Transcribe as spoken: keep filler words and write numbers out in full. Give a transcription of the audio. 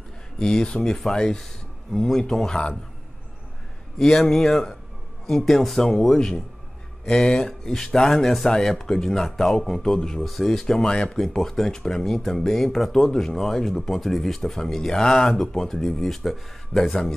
E isso me faz muito honrado. E a minha intenção hoje é estar nessa época de Natal com todos vocês, que é uma época importante para mim também, para todos nós, do ponto de vista familiar, do ponto de vista das amizades.